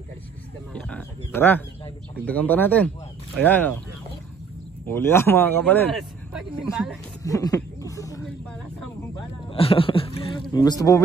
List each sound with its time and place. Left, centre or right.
0.7 s speech: centre
4.8 s speech: centre
7.2 s speech: centre
9.5 s speech: left